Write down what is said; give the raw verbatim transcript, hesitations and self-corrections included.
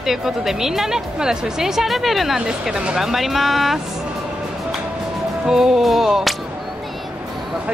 ということで、みんなね、まだ初心者レベルなんですけども頑張ります。おお。